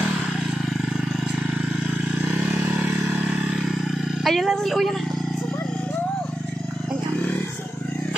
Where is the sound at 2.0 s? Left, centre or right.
Centre.